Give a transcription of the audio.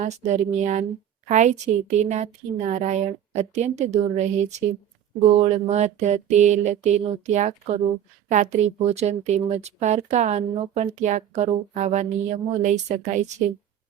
માસ દરમિયાન ખાય છે તેનાથી નારાયણ અત્યંત દૂર રહે છે. ગોળ, મધ, તેલ તેનો ત્યાગ કરવો. રાત્રિ ભોજન તેમજ પારકા અન્નનો પણ ત્યાગ કરવો. આવા નિયમો લઈ શકાય છે.